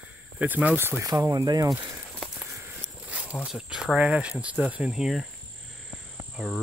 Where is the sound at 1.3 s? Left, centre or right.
Right.